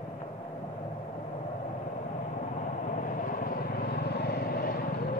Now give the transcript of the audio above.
(no speech)